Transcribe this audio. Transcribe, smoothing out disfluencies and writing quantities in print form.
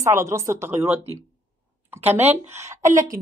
على دراسة التغيرات دي. كمان قال لك.